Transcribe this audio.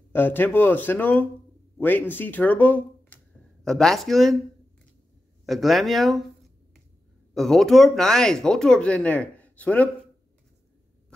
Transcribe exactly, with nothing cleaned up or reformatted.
A Temple of Sinnoh, Wait and See Turbo, a Basculin, a Glameow, a Voltorb. Nice, Voltorb's in there. Swinub.